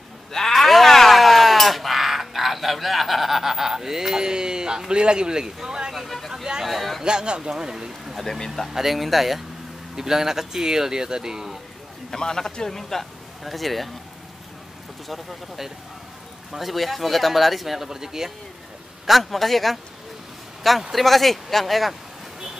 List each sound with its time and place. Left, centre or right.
0.3 s a sound: centre
5.9 s a sound: centre
6.3 s a sound: centre
6.6 s a sound: centre
7.1 s speech: right
7.7 s speech: centre
9.9 s speech: centre
12.1 s a man's voice: left
13.4 s speech: centre
15.0 s speech: centre
19.0 s speech: centre
20.9 s speech: centre